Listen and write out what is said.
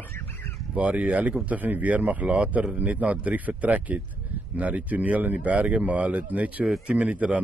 Waar die helikopter van die weermag later net na 3 vertrek het na die toneel in die berge, maar hulle het net so 10 minute daarna.